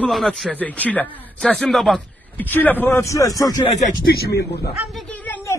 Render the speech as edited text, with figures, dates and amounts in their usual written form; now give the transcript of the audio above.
Plana düşəcək 2 ilə. Səsim də bat. 2 ilə plana düşəcək, söküləcək. Tikməyin burada. Həm də deyirlər.